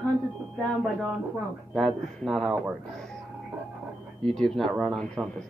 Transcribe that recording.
Hunted down by Donald Trump. That's not how it works. YouTube's not run on Trumpism.